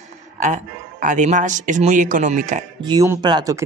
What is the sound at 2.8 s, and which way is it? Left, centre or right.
Speech, centre.